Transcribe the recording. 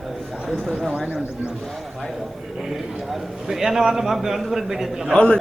என்ன வந்து பிறகு பேட்டி எடுத்துக்கலாம்.